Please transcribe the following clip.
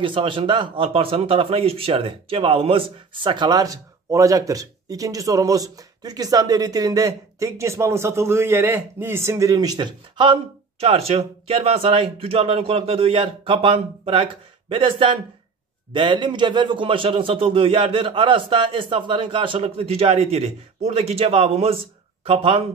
Savaşı'nda Alparslan'ın tarafına geçmişlerdi. Cevabımız Sakalar olacaktır. İkinci sorumuz, Türk İslam Devletleri'nde tek cins malın satıldığı yere ne isim verilmiştir? Han, çarşı, kervansaray, tüccarların konakladığı yer, kapan, bırak, bedesten, değerli mücevher ve kumaşların satıldığı yerdir. Aras'ta esnafların karşılıklı ticaret yeri. Buradaki cevabımız kapan.